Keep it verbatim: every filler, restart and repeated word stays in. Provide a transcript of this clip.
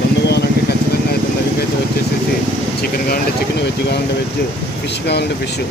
ముందు కావాలంటే ఖచ్చితంగా ఇతని దగ్గరికి అయితే వచ్చేసేసి చికెన్ కావాలంటే చికెన్, వెజ్ కావాలంటే వెజ్, ఫిష్ కావాలంటే ఫిష్.